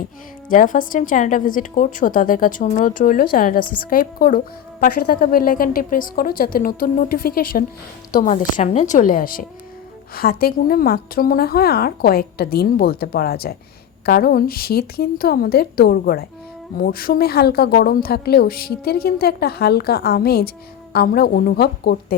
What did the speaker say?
যারা first time চ্যানেলটা visit করছো তাদের কাছে অনুরোধ রইল, চ্যানেলটা সাবস্ক্রাইব করো, পাশে থাকা বেল আইকনটি প্রেস করো যাতে নতুন নোটিফিকেশন তোমাদের সামনে চলে আসে। হাতে গুনে মাত্র মনে হয় আর কয়েকটা দিন বলতে পারা যায়, কারণ শীত কিন্তু আমাদের দোরগোড়ায়। মরশুমে হালকা গরম থাকলেও শীতের কিন্তু একটা হালকা আমেজ আমরা অনুভব করতে।